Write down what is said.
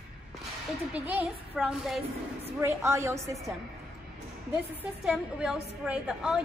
It begins from this spray oil system. This system will spray the oil.